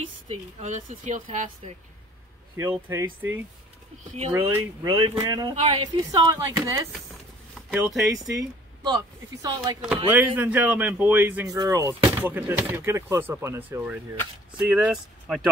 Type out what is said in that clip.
Tasty. Oh, this is Heeltastic. Heel tasty? Heel. Really? Really, Brianna? All right, if you saw it like this. Heel tasty? Look, if you saw it like this. Ladies and gentlemen, boys and girls, look at this heel. Get a close up on this heel right here. See this? My dog.